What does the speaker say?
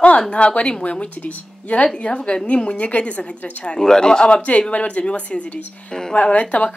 Ntabwo ari impuhwe yamugiriye. Yaravuga nimunyeganyeze nkagira cyane. Rurarira. Ababyeyi be bari baryamye basinziriye, barahita.